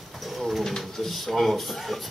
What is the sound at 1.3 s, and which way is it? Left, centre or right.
Speech, centre.